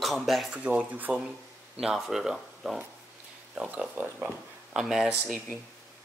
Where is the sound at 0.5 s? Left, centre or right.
Centre.